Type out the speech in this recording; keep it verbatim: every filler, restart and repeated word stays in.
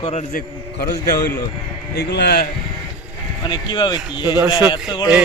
করার যে খরচটা হইলো, এগুলা মানে কিভাবে কি? তো দর্শক, এত বড়।